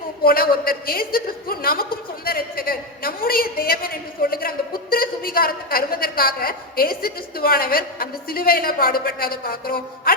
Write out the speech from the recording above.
போல ஒருத்தர் இயேசு கிறிஸ்து நமக்கும் சொந்த இரட்சகர், நம்முடைய தேவன் என்று சொல்லுகிற அந்த புத்திர சுவிகாரத்தை தருவதற்காக இயேசு கிறிஸ்துவானவர் அந்த சிலுவையில பாடுபட்டதை பார்க்கிறோம்.